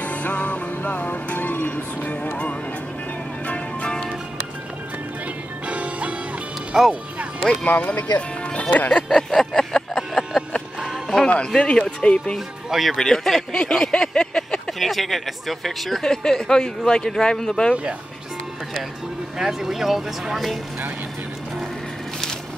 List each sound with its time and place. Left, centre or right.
0.0 s music: left
3.4 s music: left
5.7 s music: right
6.7 s speech: centre
7.6 s speech: left
9.1 s a sound: centre
11.2 s speech: left
12.4 s speech: centre
12.9 s speech: centre
14.7 s speech: centre
19.3 s speech: centre